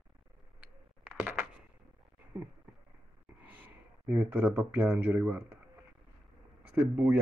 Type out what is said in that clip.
Mi metterebbe a piangere, guarda. Ste buia.